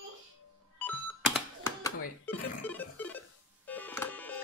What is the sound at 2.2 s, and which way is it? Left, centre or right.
Music, centre.